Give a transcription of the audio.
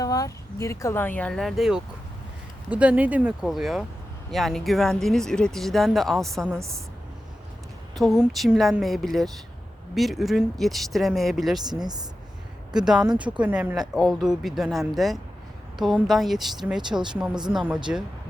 Var, geri kalan yerlerde yok. Bu da ne demek oluyor? Yani güvendiğiniz üreticiden de alsanız tohum çimlenmeyebilir, bir ürün yetiştiremeyebilirsiniz. Gıdanın çok önemli olduğu bir dönemde tohumdan yetiştirmeye çalışmamızın amacı.